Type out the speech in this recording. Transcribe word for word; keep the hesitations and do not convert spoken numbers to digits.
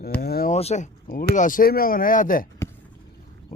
에, 오세요. 우리가 세 명은 해야 돼.